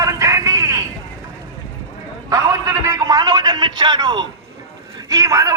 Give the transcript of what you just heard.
చేయండి. భగవంతుడు మీకు మానవ జన్మిచ్చాడు. ఈ మానవ